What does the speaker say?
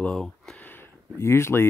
Usually